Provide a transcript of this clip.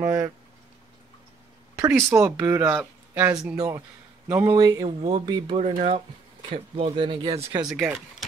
Pretty slow boot up, as normally it will be booting up. Well, then again, it's because it got